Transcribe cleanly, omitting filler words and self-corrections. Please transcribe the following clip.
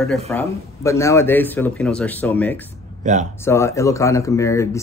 They're from, but nowadays Filipinos are so mixed. Yeah. So Ilocano can marry.